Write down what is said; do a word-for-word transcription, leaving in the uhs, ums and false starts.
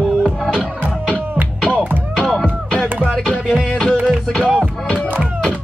Oh, oh, everybody clap your hands to this and go.